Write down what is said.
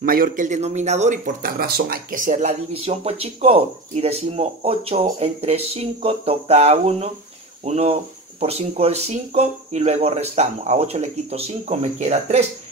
Mayor que el denominador y por tal razón hay que hacer la división, pues chicos. Y decimos 8 entre 5 toca a 1. 1 por 5 es 5 y luego restamos. A 8 le quito 5, me queda 3.